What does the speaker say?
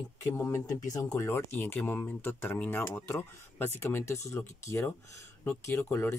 En qué momento empieza un color y en qué momento termina otro. Básicamente eso es lo que quiero. No quiero colores.